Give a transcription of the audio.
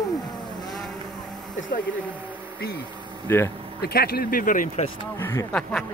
It's like a little bee. Yeah. The cattle will be very impressed.